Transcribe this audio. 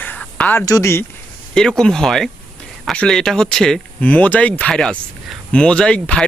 আর যদি এরকম হয়, আসলে এটা হচ্ছে mosaic virus. Mosaic.